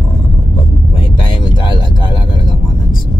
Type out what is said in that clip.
Pag may time, gala-gala talaga, mga lods.